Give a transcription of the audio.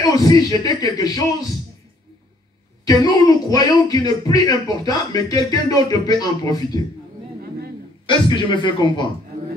Aussi jeter quelque chose que nous, nous croyons qui n'est plus important, mais quelqu'un d'autre peut en profiter. Est-ce que je me fais comprendre?